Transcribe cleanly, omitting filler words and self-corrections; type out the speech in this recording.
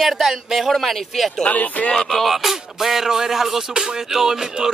Mierda, el mejor manifiesto. Manifiesto, perro, eres algo supuesto. En mi